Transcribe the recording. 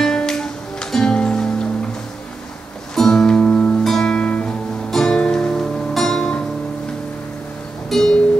(no speech)